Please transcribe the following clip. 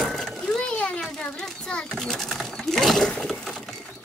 یو یعنی دا برو سال.